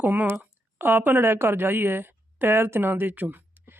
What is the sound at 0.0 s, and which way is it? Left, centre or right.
A woman's voice, right.